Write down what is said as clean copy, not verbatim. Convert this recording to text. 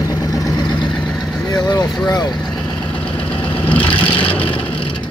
Give me a little throw.